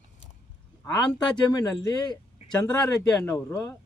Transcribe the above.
ಅಂಥ ಜಮೀನಲ್ಲಿ ಚಂದ್ರಾರೆಡ್ಡಿ ಅನ್ನೋರು.